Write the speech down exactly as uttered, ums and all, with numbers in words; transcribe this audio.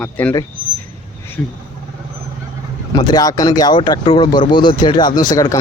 ಮತ್ತೇನು ರೀ? ಮತ್ತು ರೀ ಆ ಕನಕ ಯಾವ ಟ್ರ್ಯಾಕ್ಟರ್ಗಳು ಬರ್ಬೋದು ಅಂತ ಹೇಳ್ರಿ, ಅದನ್ನು ಸಗಡ್.